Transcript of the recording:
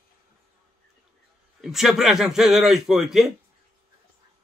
Przepraszam, chcę zarobić po łypie?